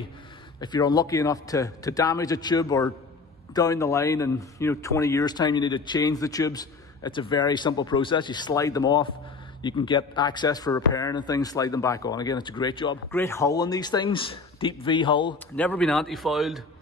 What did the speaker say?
If you're unlucky enough to damage a tube, or down the line and, you know, 20 years time you need to change the tubes, it's a very simple process. You slide them off, you can get access for repairing and things, slide them back on again. It's a great job. Great hull on these things, deep V hull, never been anti-fouled.